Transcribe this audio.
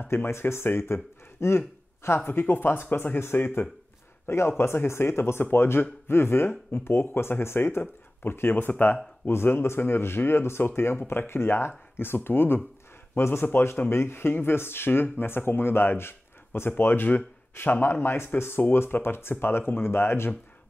A ter mais receita. E, Rafa, o que que eu faço com essa receita? Legal, com essa receita você pode viver um pouco com essa receita, porque você está usando da sua energia, do seu tempo para criar isso tudo, mas você pode também reinvestir nessa comunidade. Você pode chamar mais pessoas para participar da comunidade.